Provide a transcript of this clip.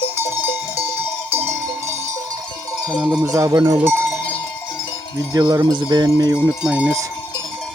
Kanalımıza abone olup videolarımızı beğenmeyi unutmayınız.